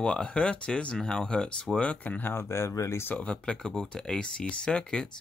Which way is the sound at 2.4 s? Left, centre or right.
Left.